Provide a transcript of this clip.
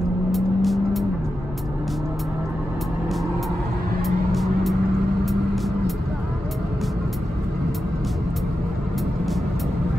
(no speech)